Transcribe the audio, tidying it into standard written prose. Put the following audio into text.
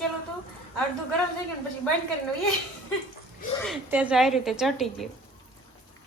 ગયેલું હતું, અડધું ગરમ થઈ ગયું ને પછી બંધ કરીને તે જો આ રીતે ચોટી ગયું.